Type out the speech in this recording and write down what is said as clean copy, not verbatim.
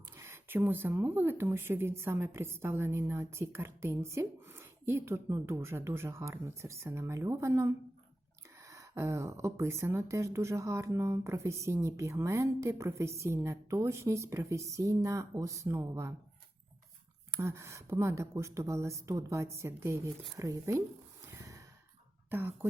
Чому замовила? Тому що він саме представлений на цій картинці. І тут, ну, дуже-дуже гарно це все намальовано. Описано теж дуже гарно. Професійні пігменти, професійна точність, професійна основа. Помада коштувала 129 гривень. Так,